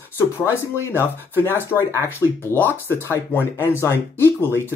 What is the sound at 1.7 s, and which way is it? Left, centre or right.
Speech, centre.